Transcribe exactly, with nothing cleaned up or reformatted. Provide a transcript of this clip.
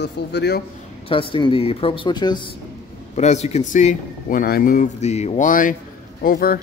The full video testing the probe switches, but as you can see, when I move the Y over,